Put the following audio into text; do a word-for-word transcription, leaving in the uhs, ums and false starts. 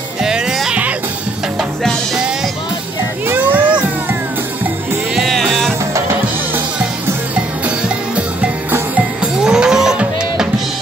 There it is. Saturday. You. Yeah. Woo.